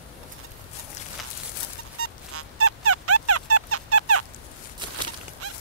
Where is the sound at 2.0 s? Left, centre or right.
Right.